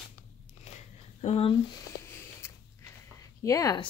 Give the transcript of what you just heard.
Yeah,